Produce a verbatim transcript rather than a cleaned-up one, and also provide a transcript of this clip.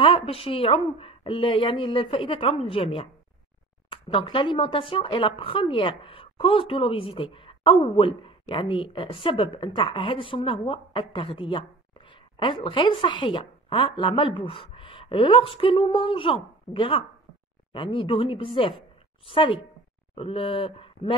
باش يعم يعني الفائدة تعم الجميع. Donc l'alimentation est la première cause de l'obésité. أول يعني سبب نتاع هذه السمنة هو التغذية الغير صحية، ها la malbouffe. Lorsque nous mangeons gras، يعني دهني بزاف، salé.